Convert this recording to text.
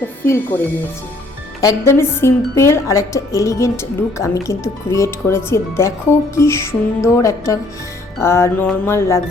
Feel করে নিয়েছি। একদমই সিম্পল আর একটা এলিগেন্ট লুক আমি কিন্তু ক্রিয়েট করেছি। দেখো কি সুন্দর একটা নর্মাল।